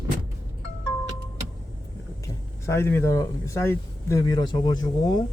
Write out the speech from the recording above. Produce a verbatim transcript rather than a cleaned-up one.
이렇게 사이드 미러, 사이드 미러 접어주고.